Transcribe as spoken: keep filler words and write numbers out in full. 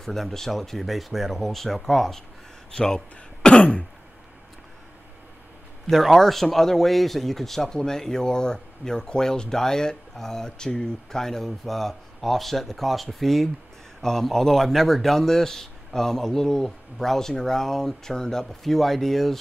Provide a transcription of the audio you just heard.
For them to sell it to you basically at a wholesale cost. So there are some other ways that you could supplement your, your quail's diet uh, to kind of uh, offset the cost of feed. Um, although I've never done this, um, a little browsing around turned up a few ideas.